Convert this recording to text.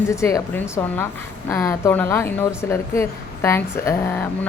முடிஞ்சிச்சு அப்படின்னு தோணலாம். இன்னொரு சிலருக்கு thanks.